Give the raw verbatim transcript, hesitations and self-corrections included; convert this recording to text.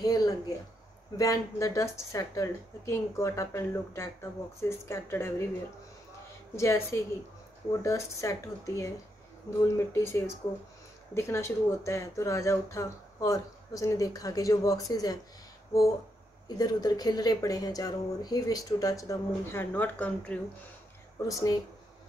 ढेर लग गया। When the dust settled, the king got up and looked at the boxes scattered everywhere. जैसे ही वो डस्ट सेट होती है, धूल मिट्टी से उसको दिखना शुरू होता है, तो राजा उठा और उसने देखा कि जो बॉक्सेस हैं वो इधर उधर खिलरे पड़े हैं चारों ओर। He wished to touch the moon had not come true. और उसने।